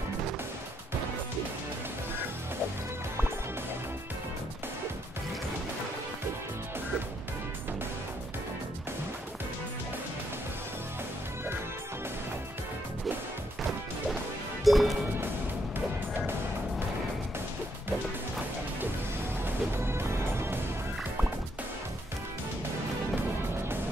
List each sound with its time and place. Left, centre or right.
14.6 s music: centre
19.4 s music: right